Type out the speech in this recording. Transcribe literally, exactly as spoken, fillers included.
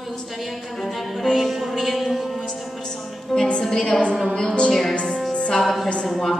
Me gustaría caminar para ir corriendo como esta persona. And somebody that was in a wheelchair saw the person walking.